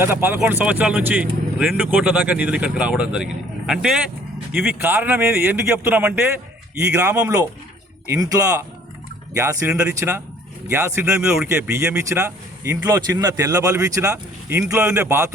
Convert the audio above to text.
గత 11 సంవత్సరాల నుంచి 2 కోట్ల దాకా నిధులు ఇక్కడికి రావడం జరిగింది. అంటే ఇవి కారణం ఏది ఎందుకు చెప్తున్నామంటే, ఈ గ్రామంలో ఇంట్లో గ్యాస్ సిలిండర్ ఇచ్చిన, గ్యాస్ సిలిండర్ మీద ఉడికే బియ్యం ఇచ్చిన, ఇంట్లో చిన్న తెల్ల బల్బు ఇచ్చిన, ఇంట్లో ఉండే బాత్రూమ్.